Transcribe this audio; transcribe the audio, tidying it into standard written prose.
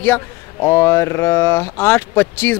गया और 8:25।